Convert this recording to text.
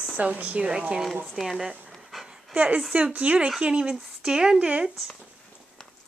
So cute, I can't even stand it. That is so cute, I can't even stand it.